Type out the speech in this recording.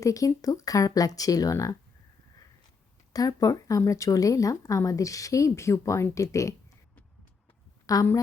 কিন্তু খারাপ লাগছিল না। তারপর আমরা চলে এলাম আমাদের সেই ভিউ পয়েন্টটিতে। আমরা।